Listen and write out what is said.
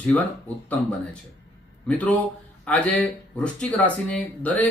જીવન ઉત્તમ બને છે. મિત્રો, આજે વૃશ્ચિક રાશિની દરેક